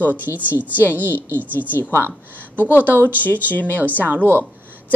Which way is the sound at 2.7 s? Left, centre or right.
Right.